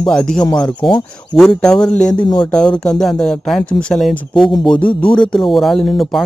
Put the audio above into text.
அதிகமாக இருக்கும். ஒரு டவர்லேருந்து இன்னொரு டவருக்கு வந்து அந்த டிரான்ஸ்மிஷன் லைன்ஸ் போகும்போது தூரத்தில் ஒரு ஆள் நின்று.